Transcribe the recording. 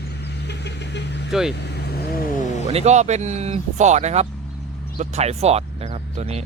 จุยโอ้อันนี้ก็เป็นฟอร์ดนะครับ รถไถฟอร์ดนะครับตัวนี้